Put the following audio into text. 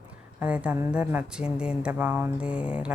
అదైతే అందరు నచ్చింది, ఎంత బాగుంది. ఎలా.